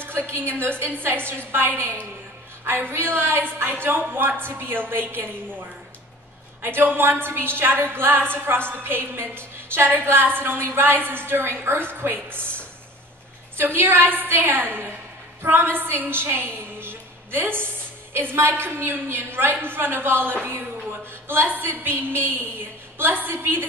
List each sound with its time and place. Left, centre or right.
0.3 s a woman's voice: right
13.6 s a woman's voice: right